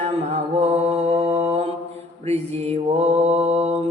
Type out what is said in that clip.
நம ஓம். பிரிஜி ஓம்.